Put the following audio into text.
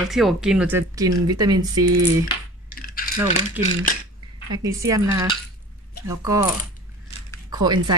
ที่โอกินหนูจะกินวิตามินซี แล้วโอก็กิน แมกนีเซียมนะคะ แล้วก็ โคเอนไซ